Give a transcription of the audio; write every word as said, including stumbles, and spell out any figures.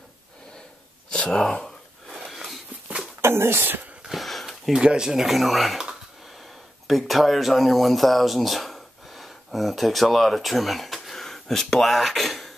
So, and this, you guys are gonna run big tires on your one thousands. Uh, it takes a lot of trimming. This black.